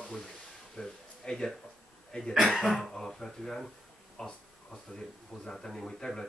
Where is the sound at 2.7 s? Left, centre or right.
Centre.